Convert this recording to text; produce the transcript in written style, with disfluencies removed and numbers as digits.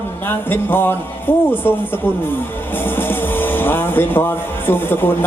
นางเพ็ญพรผู้ทรงสกุล นางเพ็ญพรทรงสกุล